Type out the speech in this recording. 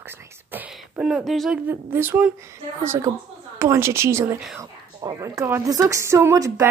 Looks nice. But no, there's like this one has like a bunch of cheese on there. Oh my god, this looks so much better.